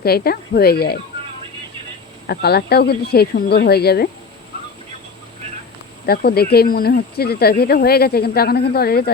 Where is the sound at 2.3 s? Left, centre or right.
Left.